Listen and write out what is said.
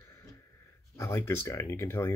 I like this guy, and you can tell he